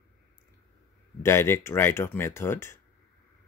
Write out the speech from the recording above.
Direct write-off method.